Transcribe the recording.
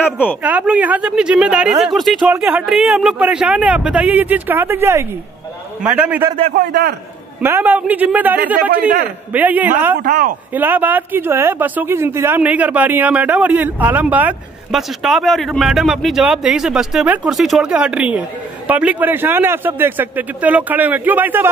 आपको। आप लोग यहाँ से अपनी जिम्मेदारी से कुर्सी छोड़ के हट रही हैं, हम लोग परेशान हैं। आप बताइए ये चीज कहाँ तक जाएगी? मैडम इधर देखो, इधर। मैम आप अपनी जिम्मेदारी से बच रही है। भैया ये उठाओ। इलाहाबाद की जो है बसों की इंतजाम नहीं कर पा रही है मैडम, और ये आलमबाग बस स्टॉप है और मैडम अपनी जवाबदेही से बचते हुए कुर्सी छोड़ के हट रही है। पब्लिक परेशान है, आप सब देख सकते हैं कितने लोग खड़े हुए हैं। क्यों भाई साहब?